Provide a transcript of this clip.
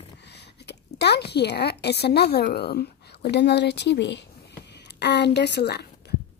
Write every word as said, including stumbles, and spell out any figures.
Okay, down here is another room with another T V, and there's a lamp.